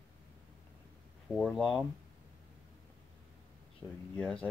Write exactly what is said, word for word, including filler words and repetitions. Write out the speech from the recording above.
four LOM. So yes, I